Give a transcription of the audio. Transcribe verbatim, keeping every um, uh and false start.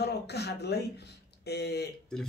Kaloo ka hadlay.